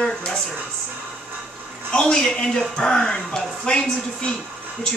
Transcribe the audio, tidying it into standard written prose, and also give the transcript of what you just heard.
Aggressors, only to end up burned by the flames of defeat, which